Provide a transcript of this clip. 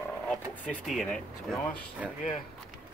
I put 50 in it, to be honest. Yeah.